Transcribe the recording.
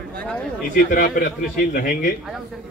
इसी तरह प्रयत्नशील रहेंगे।